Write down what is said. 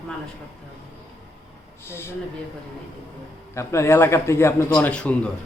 মানুষ করতে হবে, সেই জন্য বিয়ে করি নাই দ্বিতীয়। আপনার এলাকার থেকে আপনি তো অনেক সুন্দর।